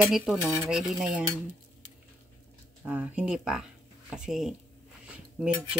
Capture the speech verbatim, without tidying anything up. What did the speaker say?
Ganito na, ready na yan. Ah, hindi pa. Kasi medyo